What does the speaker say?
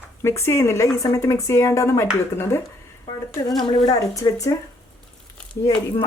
Mix ചെയ്യുന്നില്ല, ഈ സമയത്ത് മിക്സ് ചെയ്യാണ്ടാണ് മാറ്റി വെക്കുന്നത്. അപ്പോൾ അടുത്തത് നമ്മളിവിടെ അരച്ച് വെച്ച് ഈ അരി.